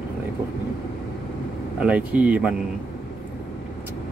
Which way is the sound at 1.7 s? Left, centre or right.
Centre.